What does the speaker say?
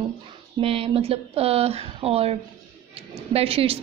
मैं मतलब और बेड शीट्स।